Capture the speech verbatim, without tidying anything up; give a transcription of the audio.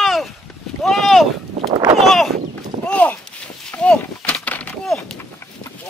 Oh! Oh! Oh! Oh! Oh!